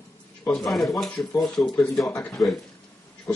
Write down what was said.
Je pense pas à la droite, je pense au président actuel. Je